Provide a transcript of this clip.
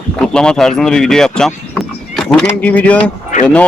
Kutlama tarzında bir video yapacağım. Bugünkü video ne